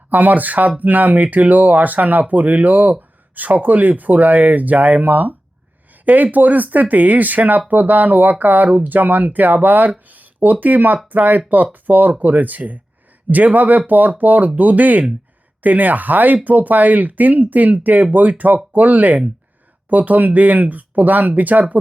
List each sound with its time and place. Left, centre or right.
0.1 s speech: right